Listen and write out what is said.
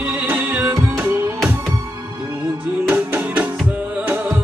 अगन। रिम झिम गिरे।